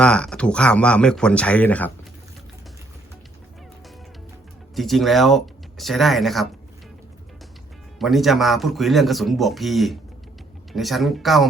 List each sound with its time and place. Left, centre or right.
0.0 s speech: centre
4.7 s speech: centre
7.9 s speech: centre